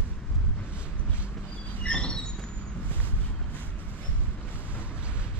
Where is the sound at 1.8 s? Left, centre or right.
Left.